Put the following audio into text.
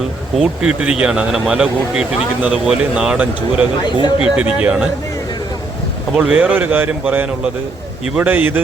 കൂട്ടിയിട്ടിരിക്കുകയാണ്. അങ്ങനെ മല കൂട്ടിയിട്ടിരിക്കുന്നത് പോലെ നാടൻ ചൂരകൾ കൂട്ടിയിട്ടിരിക്കുകയാണ്. അപ്പോൾ വേറൊരു കാര്യം പറയാനുള്ളത്, ഇവിടെ ഇത്